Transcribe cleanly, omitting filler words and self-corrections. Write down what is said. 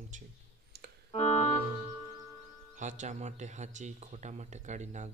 છે. હાચા માટે હાચી, ખોટા માટે કાળી નાગ.